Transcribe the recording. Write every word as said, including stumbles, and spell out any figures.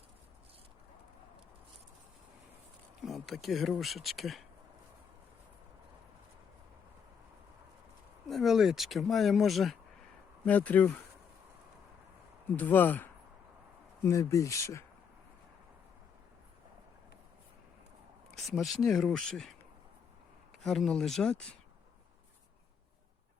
Ось такі грушечки. Невеличкі, має, може, метрів два, не більше. Смачні груші. Гарно лежать.